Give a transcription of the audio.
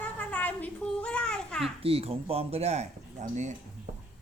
ก็ได้หมีภูก็ได้ค่ะ คิตตี้ของปลอมก็ได้ตามนี้